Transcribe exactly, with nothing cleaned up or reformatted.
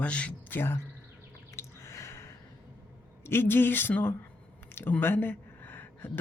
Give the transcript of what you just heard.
Життя. І дійсно, у мене.